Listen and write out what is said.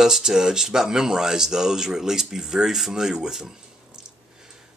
Us to just about memorize those, or at least be very familiar with them.